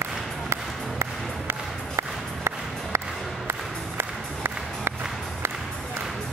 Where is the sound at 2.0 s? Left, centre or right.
Right.